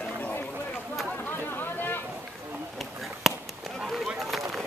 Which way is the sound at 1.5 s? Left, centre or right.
Left.